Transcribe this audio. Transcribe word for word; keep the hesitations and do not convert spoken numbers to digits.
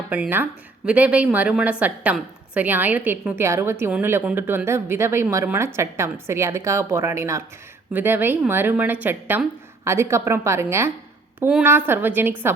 அப்படின்னா விதவை மறுமண சட்டம். சரி, ஆயிரத்தி எட்நூற்றி அறுபத்தி ஒன்றில் கொண்டுட்டு வந்த விதவை மறுமண சட்டம். சரி, அதுக்காக போராடினார், விதவை மறுமண சட்டம். அதுக்கப்புறம் பாருங்கள், பூனா சர்வஜனிக் சபா.